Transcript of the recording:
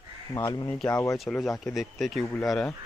मालूम नहीं क्या हुआ है, चलो जाके देखते क्यों बुला रहा है।